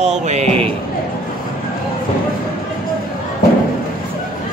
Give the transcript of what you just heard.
Hallway.